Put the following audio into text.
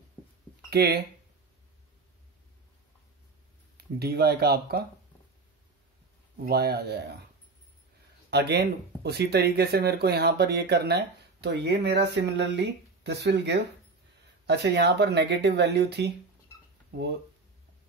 k dy का आपका y आ जाएगा। अगेन उसी तरीके से मेरे को यहां पर ये करना है, तो ये मेरा similarly this will give, अच्छा यहां पर नेगेटिव वैल्यू थी वो।